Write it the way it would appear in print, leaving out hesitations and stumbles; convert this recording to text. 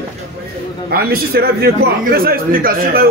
Amisi, cela veut dire quoi? Pesa explication.